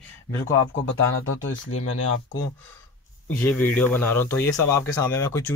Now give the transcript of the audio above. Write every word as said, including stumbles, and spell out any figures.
मेरे को आपको बताना था, तो इसलिए मैंने आपको ये वीडियो बना रहा हूँ। तो ये सब आपके सामने मैं कोई।